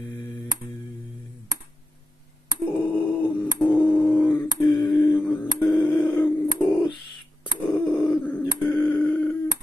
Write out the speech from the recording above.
Помоги мне, Господи.